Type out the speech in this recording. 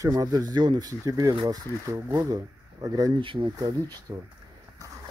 Модель сделана в сентябре 2023 года, ограниченное количество.